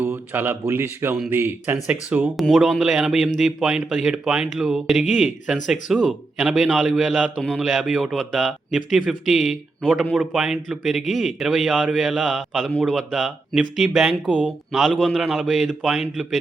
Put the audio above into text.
చాలా బుల్లిష్ గా ఉంది. సెన్సెక్స్ 388.17 పాయింట్లు పెరిగి సెన్సెక్స్ 84,951 వద్ద, నిఫ్టీ 50 103 పాయింట్లు పెరిగి 26,013 వద్ద, నిఫ్టీ బ్యాంకు 445 పాయింట్లు.